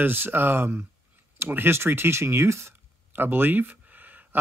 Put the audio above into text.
Is History Teaching Youth, I believe.